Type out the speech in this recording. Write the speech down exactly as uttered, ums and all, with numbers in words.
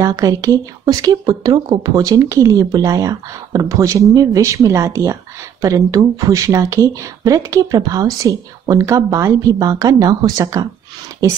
करके उसके पुत्रों को भोजन के लिए बुलाया और भोजन में विष मिला दिया, परंतु भूषणा के व्रत के प्रभाव से उनका बाल भी बांका न हो सका। इस।